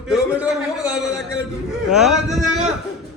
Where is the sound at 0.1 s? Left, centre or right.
Centre.